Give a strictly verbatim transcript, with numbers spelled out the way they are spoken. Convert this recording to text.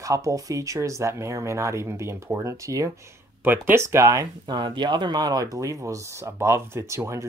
couple features that may or may not even be important to you. But this guy, uh, the other model I believe was above the two hundred.